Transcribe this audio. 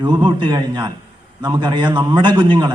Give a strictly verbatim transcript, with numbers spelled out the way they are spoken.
രൂപപ്പെട്ട് കഴിഞ്ഞാൽ നമുക്കറിയാം, നമ്മുടെ കുഞ്ഞുങ്ങളെ.